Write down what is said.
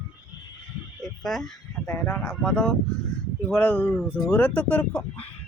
இப்போ அந்த இடம் மொதல் இவ்வளவு தூரத்துக்கு இருக்கும்.